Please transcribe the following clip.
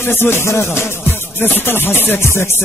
ناس ولد حراغه، ناس طلحة الساك ساك.